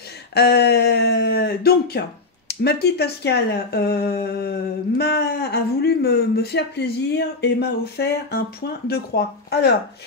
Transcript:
Donc, ma petite Pascale a voulu me faire plaisir et m'a offert un point de croix. Alors,